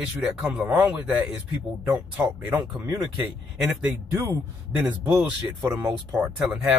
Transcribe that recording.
Issue that comes along with that is people don't talk. They don't communicate. And if they do, then it's bullshit for the most part, telling half